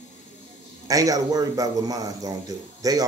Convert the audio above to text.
I ain't got to worry about what mine's gonna do. They